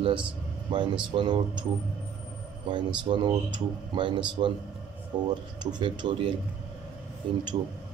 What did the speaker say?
Plus minus 1 over 2 minus 1 over 2 minus 1 over 2 factorial into.